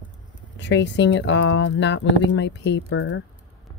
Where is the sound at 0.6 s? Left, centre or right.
Left.